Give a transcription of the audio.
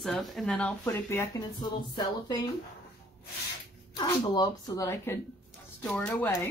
And then I'll put it back in its little cellophane envelope so that I could store it away.